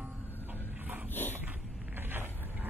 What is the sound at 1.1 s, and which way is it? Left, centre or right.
Dog, left.